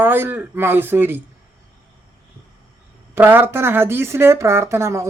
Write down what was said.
മൗസൂരി പ്രാർത്ഥന, ഹദീസിലെ പ്രാർത്ഥന.